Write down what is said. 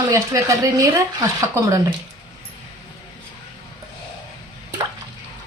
ನಮ್ಗೆ ಎಷ್ಟು ಬೇಕಲ್ರಿ ನೀರು ಅಷ್ಟು ಹಾಕ್ಕೊಂಬಿಡೋಣ್ರಿ.